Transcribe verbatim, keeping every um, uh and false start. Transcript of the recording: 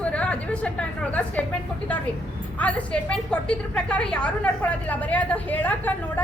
ಅಧಿವೇಶನ ಟೈಮ್ನೊಳಗ ಸ್ಟೇಟ್ಮೆಂಟ್ ಕೊಟ್ಟಿದಾರ್ರಿ. ಆದ್ರೆ ಸ್ಟೇಟ್ಮೆಂಟ್ ಕೊಟ್ಟಿದ್ರ ಪ್ರಕಾರ ಯಾರು ನಡ್ಕೊಳ್ಳೋದಿಲ್ಲ. ಬರೀ ಅದು ಹೇಳಾಕ ನೋಡಾಕ.